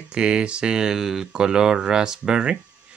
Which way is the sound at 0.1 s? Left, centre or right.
Centre.